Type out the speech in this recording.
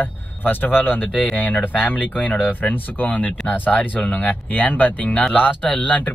First of all வந்துட்டு என்னோட ஃபேமிலிக்கும் என்னோட ஃப்ரெண்ட்ஸுக்கும் வந்துட்டு நான் சாரி சொல்லணுங்க. ஏன்னு பார்த்தீங்கன்னா லாஸ்ட்டாக எல்லா ட்ரிப்